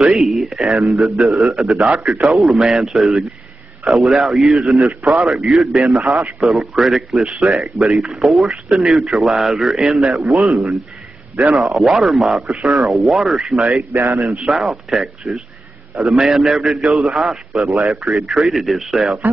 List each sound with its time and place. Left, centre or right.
0.0 s a man's voice: centre
13.9 s speech: right
14.2 s a man's voice: centre